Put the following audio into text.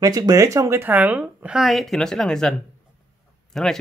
Ngày trực bế trong cái tháng 2 ấy, thì nó sẽ là ngày Dần. Nó là ngày.